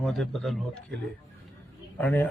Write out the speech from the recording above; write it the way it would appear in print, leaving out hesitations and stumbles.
मध्ये बदल होत गेले आणि.